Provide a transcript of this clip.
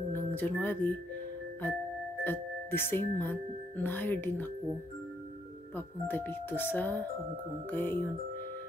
Ng January at the same month, na-hire din ako papunta dito sa Hong Kong. Kaya yun.